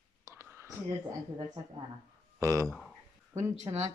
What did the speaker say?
Size. Bunu çana.